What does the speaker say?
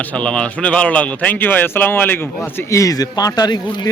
মাশাআল্লাহ, মাশাআল্লাহ, শুনে ভালো লাগলো। Thank you ভাই, আসসালামু আলাইকুম। আচ্ছা, এই যে পাটারি গুড়।